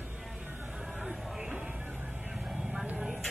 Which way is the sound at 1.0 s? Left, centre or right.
Centre.